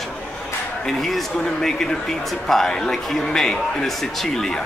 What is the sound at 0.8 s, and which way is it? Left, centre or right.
Speech, centre.